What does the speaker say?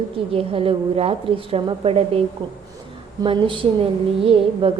ಬದುಕಿಗೆ ಹಗಲು ರಾತ್ರಿ ಶ್ರಮಪಡಬೇಕು. ಮನುಷ್ಯನಲ್ಲಿಯೇ.